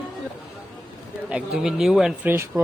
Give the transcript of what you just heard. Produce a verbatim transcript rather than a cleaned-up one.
একদমই new and fresh.